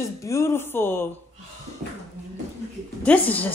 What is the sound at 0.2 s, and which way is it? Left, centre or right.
Speech, centre.